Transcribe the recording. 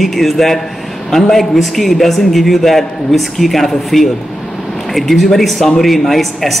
Is that unlike whiskey, it doesn't give you that whiskey kind of a feel. It gives you very summery, nice.